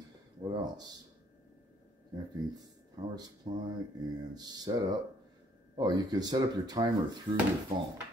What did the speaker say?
What else? Connecting power supply and setup. Oh, you can set up your timer through your phone.